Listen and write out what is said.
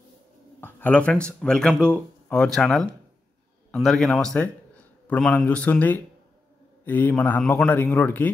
Hello friends, welcome to our channel. అందరికీ నమస్తే. ఇప్పుడు మనం చూస్తుంది ఈ మన హన్మకొండ రింగ్ రోడ్కి.